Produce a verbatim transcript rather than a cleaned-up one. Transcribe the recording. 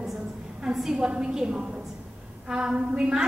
And see what we came up with. Um, we might.